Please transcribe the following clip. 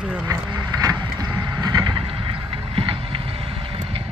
Duruyorlar.